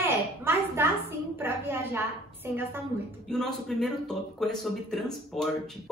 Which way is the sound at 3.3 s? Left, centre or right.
Centre.